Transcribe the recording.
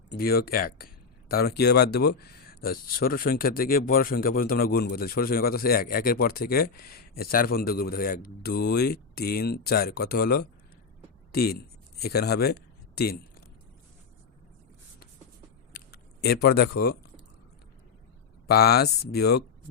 বিয়োগ 1। তাহলে আমরা কীভাবে বাদ দেবো? ছোটো সংখ্যা থেকে বড় সংখ্যা পর্যন্ত আমরা গুনবো। তাহলে ছোটো সংখ্যা কত আছে? 1। একের পর থেকে 4 পর্যন্ত গুনবো। দেখো 1 2 3 4, কত হলো? 3। এখানে হবে 3। এরপর দেখো 5 বিয়োগ